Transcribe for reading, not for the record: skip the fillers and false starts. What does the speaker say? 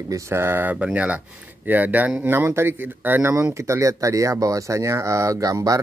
Bisa bernyala. Ya, dan namun kita lihat tadi ya bahwasanya gambar.